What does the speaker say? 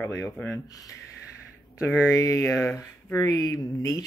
Probably open. It's a very, very nature.